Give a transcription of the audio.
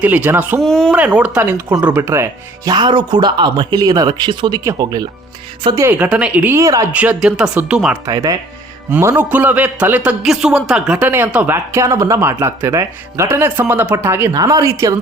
ರೀತಿಯಲ್ಲಿ ಜನ ಸುಮ್ಮನೆ ನೋಡ್ತಾ ನಿಂತ್ಕೊಂಡ್ರು ಬಿಟ್ರೆ ಯಾರು ಕೂಡ ಆ ಮಹಿಳೆಯನ್ನು ರಕ್ಷಿಸೋದಿಕ್ಕೆ ಹೋಗಲಿಲ್ಲ. ಸದ್ಯ ಈ ಘಟನೆ ಇಡೀ ರಾಜ್ಯಾದ್ಯಂತ ಸದ್ದು ಮಾಡ್ತಾ ಇದೆ. ಮನುಕುಲವೇ ತಲೆ ತಗ್ಗಿಸುವಂಥ ಘಟನೆ ಅಂತ ವ್ಯಾಖ್ಯಾನವನ್ನ ಮಾಡಲಾಗ್ತಿದೆ. ಘಟನೆಗೆ ಸಂಬಂಧಪಟ್ಟ ಹಾಗೆ ನಾನಾ ರೀತಿಯಾದಂಥ.